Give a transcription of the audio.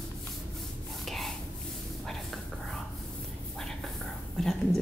Okay. What a good girl. What a good girl. What happens?